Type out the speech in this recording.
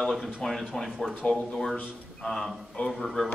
Looking 20 to 24 total doors. Over at River.